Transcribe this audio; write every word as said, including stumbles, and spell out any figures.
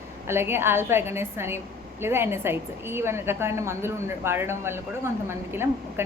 అలాగే alpha agonist అని లేదా ఎన్ఎస్ఐడ్స్, ఈ రకమైన మందులు వాడడం వల్ల కూడా కొంతమందికి ఇలా.